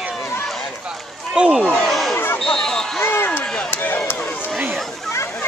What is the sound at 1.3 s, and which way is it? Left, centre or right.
Speech, centre.